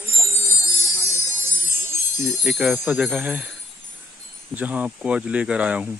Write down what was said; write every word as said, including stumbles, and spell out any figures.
ये एक ऐसा जगह है जहां आपको आज लेकर आया हूं।